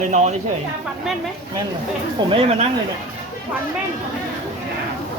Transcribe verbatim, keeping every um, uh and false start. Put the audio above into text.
เลยนอนเฉย ฝันแม่นไหม ๆแม่นเลยผมไม่ได้มานั่งเลยเนี่ย ฝันแม่น